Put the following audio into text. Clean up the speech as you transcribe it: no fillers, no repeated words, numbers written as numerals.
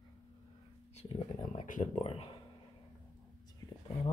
So you're looking at my clipboard. Let's flip that.